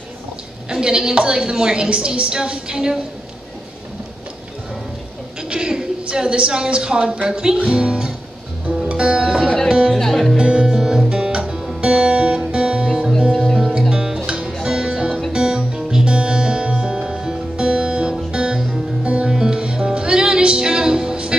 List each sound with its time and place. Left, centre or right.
0.7 s a woman's voice: centre
5.5 s a woman's voice: centre
8.6 s music: right
9.9 s music: centre
10.3 s music: right